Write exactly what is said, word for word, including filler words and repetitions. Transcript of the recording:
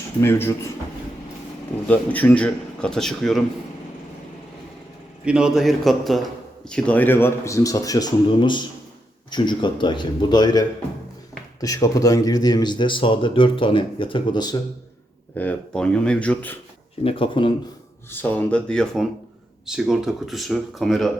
Mevcut. Burada üçüncü kata çıkıyorum. Binada her katta iki daire var. Bizim satışa sunduğumuz üçüncü kattaki bu daire. Dış kapıdan girdiğimizde sağda dört tane yatak odası, e, banyo mevcut. Yine kapının sağında diyafon, sigorta kutusu, kamera.